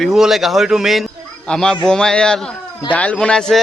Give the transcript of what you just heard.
বিহু হ'লে গাহৰিটো মেইন। আমাৰ বৰমাই ইয়াত দাইল বনাইছে।